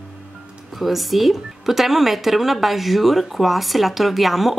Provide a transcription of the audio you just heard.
Così. Potremmo mettere una abat-jour qua se la troviamo.